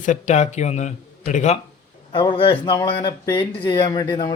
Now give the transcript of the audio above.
സെറ്റാക്കി ഒന്ന് എടുക്കാം. അപ്പോൾ ഗൈസ്, നമ്മളങ്ങനെ പെയിൻറ്റ് ചെയ്യാൻ വേണ്ടി നമ്മൾ